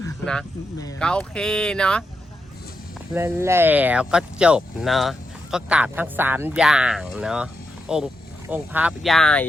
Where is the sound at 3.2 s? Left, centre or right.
Centre.